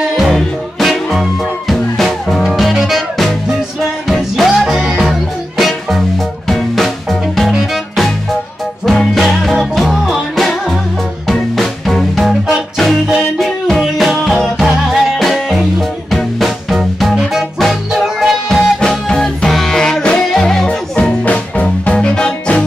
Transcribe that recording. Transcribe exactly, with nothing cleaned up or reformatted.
This land is your land. From California up to the New York Island, from the Redwood Forest up to